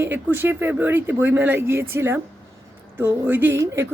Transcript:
21শে ফেব্রুয়ারিতে বইমেলায় গিয়েছিলাম। তো ওই দিন।